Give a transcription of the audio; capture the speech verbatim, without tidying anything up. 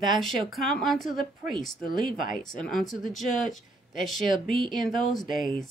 Thou shalt come unto the priests, the Levites, and unto the judge that shall be in those days.